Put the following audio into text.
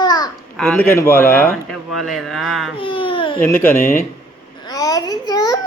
ఎందుకని బాలా? అంటే పోలేదా? ఎందుకని?